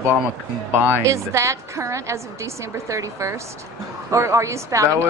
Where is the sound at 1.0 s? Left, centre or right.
Right.